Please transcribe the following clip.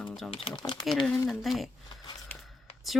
상점 제가 뽑기를 했는데.